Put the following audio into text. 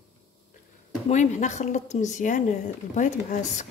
المهم هنا خلطت مزيان البيض مع السكر.